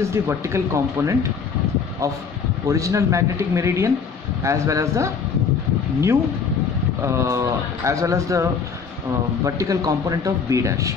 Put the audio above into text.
Is the vertical component of original magnetic meridian as well as the new vertical component of B dash.